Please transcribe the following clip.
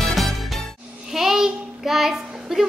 Hey guys, look at